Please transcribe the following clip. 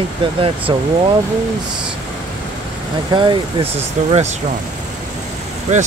That's arrivals. Okay, this is the restaurant.